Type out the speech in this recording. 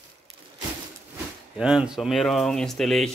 Yan, so merong installation.